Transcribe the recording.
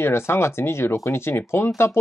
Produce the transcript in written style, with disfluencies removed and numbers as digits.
年3月26日にポンタポ